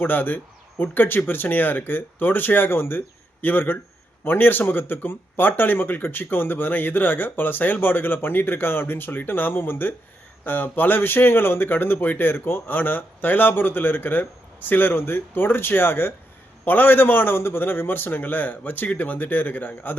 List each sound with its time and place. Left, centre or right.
0.0 s speech: left